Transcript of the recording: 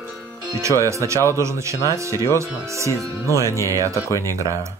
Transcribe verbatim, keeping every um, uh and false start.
И чё, я сначала должен начинать? Серьезно? Си... Ну, не, я такой не играю.